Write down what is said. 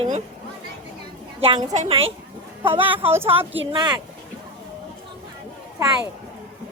ยังใช่ไหม เพราะว่าเขาชอบกินมาก ใช่